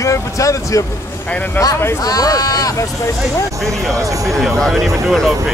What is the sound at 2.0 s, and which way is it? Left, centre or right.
Speech, left.